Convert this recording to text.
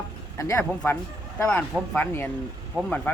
อันยายผมฝัน แต่ว่าอันผมฝันเนี่ย ผมมันฝัน